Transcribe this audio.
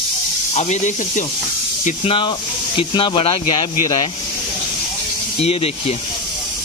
आप ये देख सकते हो कितना कितना बड़ा गैप गिरा है, ये देखिए।